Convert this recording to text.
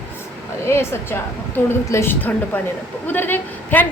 अरे सच्चा, तोंड धुतलं थंड पाण्यानं. उधर देख, फॅन.